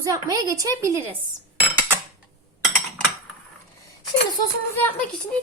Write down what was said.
Yapmaya geçebiliriz. Şimdi sosumuzu yapmak için ilk